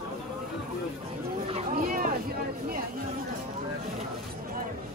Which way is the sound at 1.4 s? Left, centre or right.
Right.